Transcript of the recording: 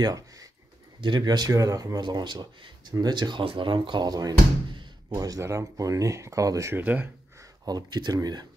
Girib yashayveradi, hurmatli obunachilar. Ichida jihozlar ham qoladi ayni. Bu vajlar ham polni qoladi shu yerda, olib ketilmaydi.